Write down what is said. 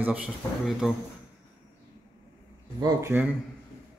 Zawsze szpachluję to wałkiem.